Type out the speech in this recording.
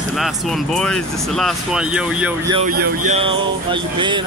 The last one, boys. This is the last one. Yo, yo, yo, yo, yo. How you been?